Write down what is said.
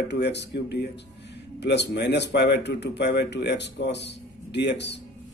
2 x cube dx plus minus pi by 2 to pi by 2 x cos dx.